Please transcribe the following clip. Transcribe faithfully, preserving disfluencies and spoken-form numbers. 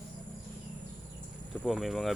Ito po, may mga